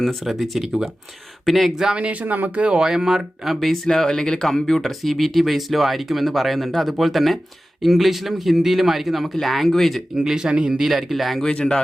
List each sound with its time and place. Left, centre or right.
0.3 s speech: centre
1.7 s speech: centre
2.0 s speech: right
2.2 s speech: right
2.7 s speech: centre
10.2 s speech: centre
10.8 s speech: centre
11.4 s speech: centre